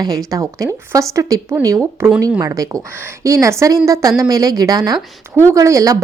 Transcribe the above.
ಹೇಳ್ತಾ ಹೋಗ್ತೀನಿ. ಫಸ್ಟ್ ಟಿಪ್ಪು, ನೀವು ಪ್ರೂನಿಂಗ್ ಮಾಡಬೇಕು. ಈ ನರ್ಸರಿಯಿಂದ ತಂದ ಮೇಲೆ ಗಿಡನ ಹೂಗಳು ಎಲ್ಲ.